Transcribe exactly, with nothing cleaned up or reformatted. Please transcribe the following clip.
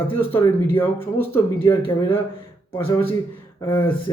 জাতীয় স্তরের মিডিয়া হোক, সমস্ত মিডিয়ার ক্যামেরা, পাশাপাশি।